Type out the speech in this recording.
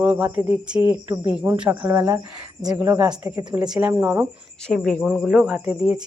ভাতে দিচ্ছি একটু বেগুন, সকালবেলা যেগুলো গাছ থেকে তুলেছিলাম নরম, সেই বেগুনগুলো ভাতে দিয়েছি।